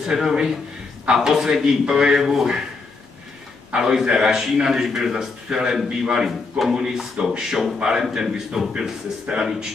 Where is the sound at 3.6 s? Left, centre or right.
Centre.